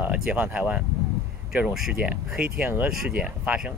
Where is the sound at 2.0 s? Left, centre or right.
Centre.